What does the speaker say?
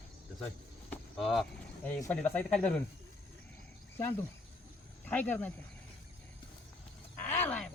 कसं आहे? हा. ए, पंडित बसा इथं खाली धरून. शांत हो. काय करणार त्याला?